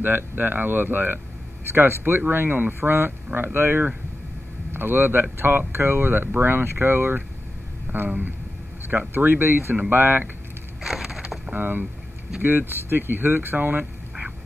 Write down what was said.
That I love that. It's got a split ring on the front right there. I love that top color, that brownish color. It's got three beads in the back. Good sticky hooks on it.